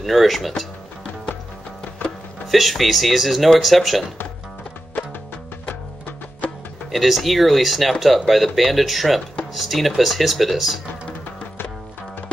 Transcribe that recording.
Nourishment. Fish feces is no exception, and is eagerly snapped up by the banded shrimp, Stenopus hispidus.